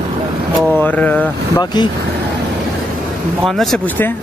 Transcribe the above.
और बाकी ऑनर से पूछते हैं।